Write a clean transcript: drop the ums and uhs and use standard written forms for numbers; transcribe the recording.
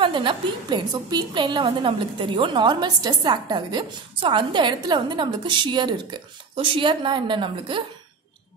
வந்து என்ன B plane. So B பிளேனில் வந்து நம்மளுக்கு தெரியும் normal stress act ஆகுது. ஸோ அந்த இடத்துல வந்து நம்மளுக்கு ஷியர் இருக்குது. ஸோ ஷியர்னா என்ன நம்மளுக்கு?